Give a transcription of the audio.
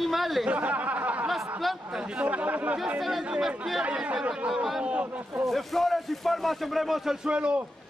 Animales, las plantas, y hasta las mismas piedras. De flores y palmas sembremos el suelo.